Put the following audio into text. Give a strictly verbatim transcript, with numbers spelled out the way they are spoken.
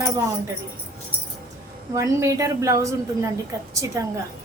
బాగుంటుంది. One metre blouse ఉంటుందండి ఖచ్చితంగా.